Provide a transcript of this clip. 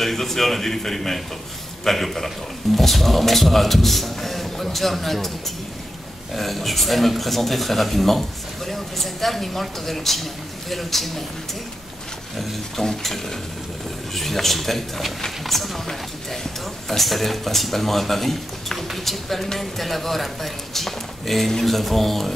Specializzazione di riferimento per gli operatori. Bonsoir, bonsoir à tous. Buongiorno a tutti. Je voudrais me présenter très rapidement. Volevo presentarmi molto velocemente. Donc, je suis architecte. Sono un architetto. Installé principalement à Paris. Che principalmente lavora a Parigi. Et nous avons